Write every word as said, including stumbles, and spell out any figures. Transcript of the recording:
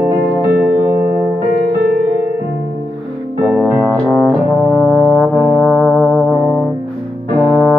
(no speech)